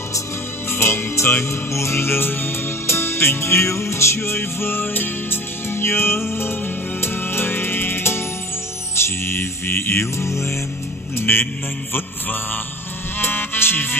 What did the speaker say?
Vòng tay buông lời, tình yêu chơi vơi nhớ người. Chỉ vì yêu em nên anh vất vả, chỉ vì.